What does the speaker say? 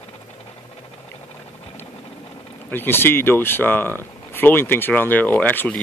As you can see, those flowing things around there are actually